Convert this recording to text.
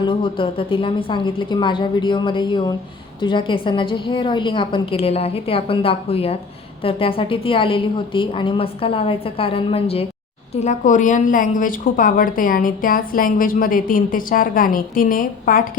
चालू होतं, तर तिला मी सांगितलं की माझ्या व्हिडिओमध्ये येऊन तुझ्या केसांना जे हेअर ऑइलिंग आपण केलेलं आहे ते आपण दाखवूयात. तर त्यासाठी ती आलेली होती आणि मस्का लावायचं कारण म्हणजे तिला कोरियन लँग्वेज खूप आवडते आणि त्याच लँग्वेजमध्ये 3 ते 4 गाणी तिने पाठ.